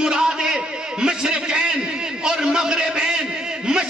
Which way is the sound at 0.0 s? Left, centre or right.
Centre.